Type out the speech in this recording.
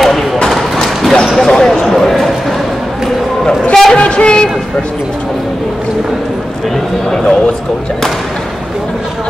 21. Yeah, that's all the score. No, Go, Dimitri! The first game was 21-8. Really? No, it's Go Jack.